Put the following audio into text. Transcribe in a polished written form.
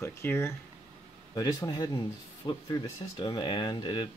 Click here. So I just went ahead and flipped through the system, and it